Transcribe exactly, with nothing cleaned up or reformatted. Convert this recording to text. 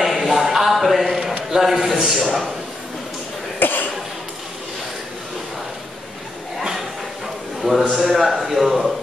Apre la riflessione. Buonasera, io